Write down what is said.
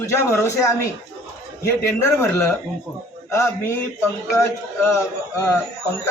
तुझ्या भरोसे आम्ही हे टेंडर भरलं. मी पंकज.